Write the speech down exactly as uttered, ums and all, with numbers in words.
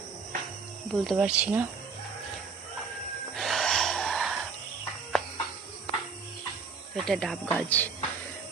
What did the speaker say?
বলতে পারছি না। এটা ডাব গাছ।